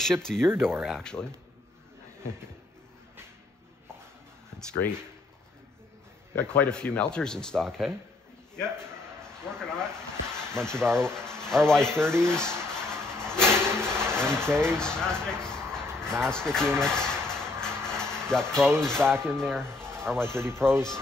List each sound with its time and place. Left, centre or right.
0.0 s speech: centre
0.5 s speech: right
0.9 s speech: centre
4.8 s speech: left
6.3 s speech: centre
8.8 s a sound: centre
11.0 s speech: centre
12.0 s speech: right
12.3 s music: centre
13.7 s a sound: centre
19.2 s speech: centre
20.2 s speech: right